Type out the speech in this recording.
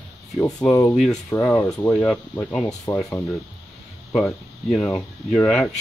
Fuel flow liters per hour is way up, like almost 500. But, you know, your